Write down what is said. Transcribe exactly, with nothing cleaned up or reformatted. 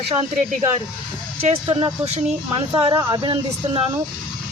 ప్రశాంత్ రెడ్డి గారు చేస్తున్న కృషిని మనసారా అభినందిస్తున్నాను.